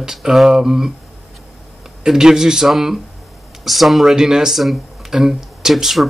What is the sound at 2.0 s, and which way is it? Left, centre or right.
Speech, centre.